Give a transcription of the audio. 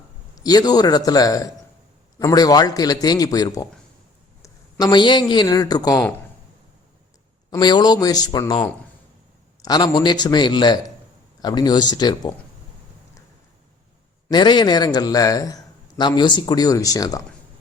ஏதோ ஒரு இடத்துல நம்முடைய வாழ்க்கையில் தேங்கி போயிருப்போம். நம்ம ஏன் இங்கேயே நின்றுட்டுருக்கோம், நம்ம எவ்வளோ முயற்சி பண்ணோம், ஆனால் முன்னேற்றமே இல்லை அப்படின்னு யோசிச்சுட்டே இருப்போம். நிறைய நேரங்களில் நாம் யோசிக்கக்கூடிய ஒரு விஷயம்தான்.